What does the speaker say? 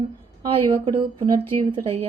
ఆ యువకుడు పునర్జీవితుడయ్యాడు.